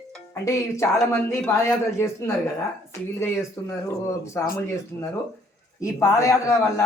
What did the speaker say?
అంటే చాలా మంది పాదయాత్రలు చేస్తున్నారు కదా, సివిల్గా చేస్తున్నారు, సాములు చేస్తున్నారు. ఈ పాదయాత్ర వల్ల.